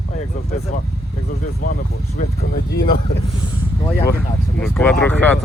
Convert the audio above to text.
А як завжди з вами, бо швидко, надійно. Ну а як інакше? Ну, квадрохат.